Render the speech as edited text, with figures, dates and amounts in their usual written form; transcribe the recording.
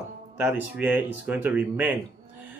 That is where it's going to remain.